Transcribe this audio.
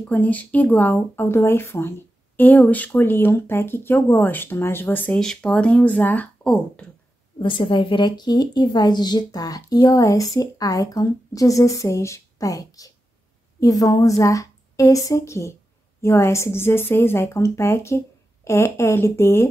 Ícones igual ao do iPhone. Eu escolhi um pack que eu gosto, mas vocês podem usar outro. Você vai vir aqui e vai digitar iOS Icon 16 Pack. E vão usar esse aqui, iOS 16 Icon Pack ELD.